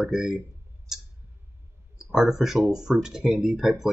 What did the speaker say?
Like a artificial fruit candy type flavor.